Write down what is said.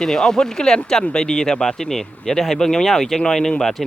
ที่นี่ เอ้า เพิ่นก็แล่นจั่นไปดีแท้บาดที่นี่ เดี๋ยวได้ให้เบิ่งยาวๆ อีกจักหน่อยหนึ่งบาดที่